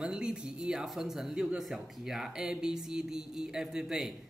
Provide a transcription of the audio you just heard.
我们例题一啊，分成六个小题啊，A B C D E F，对不对？